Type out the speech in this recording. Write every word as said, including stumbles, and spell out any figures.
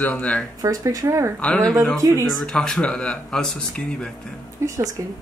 On there. First picture ever. We're I don't even know if we've ever talked about that. I was so skinny back then. You're still skinny.